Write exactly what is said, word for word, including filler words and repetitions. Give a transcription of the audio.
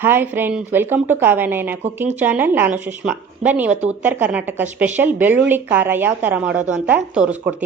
Hi friends, welcome to Kavyanayana cooking channel. ನಾನು ಸುಷ್ಮಾ. ಬನ್ನಿ, ಇವತ್ತು ಉತ್ತರ ಕರ್ನಾಟಕ ಸ್ಪೆಷಲ್ ಬೆಳ್ಳುಳ್ಳಿ ಖಾರ ಯಾವ ಥರ ಮಾಡೋದು ಅಂತ ತೋರಿಸ್ಕೊಡ್ತೀನಿ.